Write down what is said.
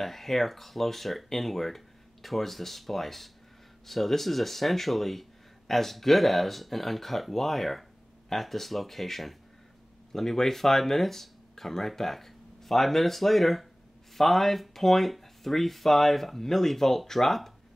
A hair closer inward towards the splice. So this is essentially as good as an uncut wire at this location. Let me wait 5 minutes, come right back. 5 minutes later, 5.35 millivolt drop.